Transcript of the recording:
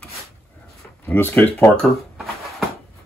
In this case, Parker.